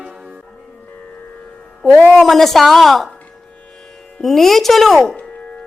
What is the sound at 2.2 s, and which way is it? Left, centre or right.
Speech, centre.